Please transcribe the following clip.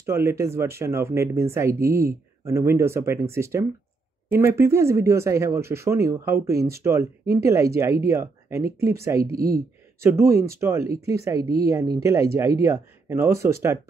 Install latest version of NetBeans IDE on a Windows operating system. In my previous videos, I have also shown you how to install IntelliJ IDEA and Eclipse IDE. So do install Eclipse IDE and IntelliJ IDEA and also start